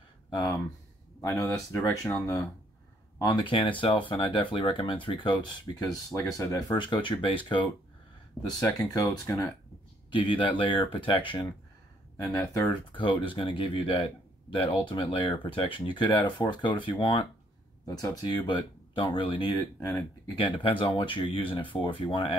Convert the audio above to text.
I know that's the direction on the can itself, and I definitely recommend 3 coats because, like I said, that first coat's your base coat. The second coat's going to give you that layer of protection, and that third coat is going to give you that ultimate layer of protection. You could add a fourth coat if you want. That's up to you, but don't really need it. And it, again, depends on what you're using it for. If you want to